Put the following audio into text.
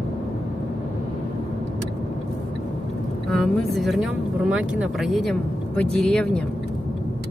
А мы завернем в Бурмакино, проедем по деревне.